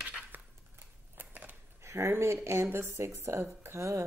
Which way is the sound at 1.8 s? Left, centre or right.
Right.